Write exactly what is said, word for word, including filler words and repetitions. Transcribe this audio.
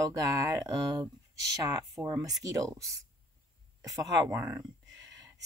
Got a shot for mosquitoes, for heartworm.